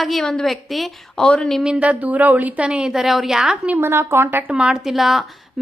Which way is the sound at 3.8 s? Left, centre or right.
Right.